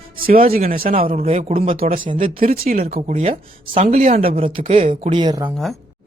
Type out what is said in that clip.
சிவாஜி கணேசன் அவர்களுடைய குடும்பத்தோட சேர்ந்து திருச்சியில் இருக்கக்கூடிய சங்கிலியாண்டபுரத்துக்கு குடியேறுறாங்க.